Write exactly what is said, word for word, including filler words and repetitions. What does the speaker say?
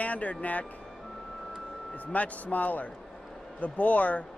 Standard neck is much smaller. The bore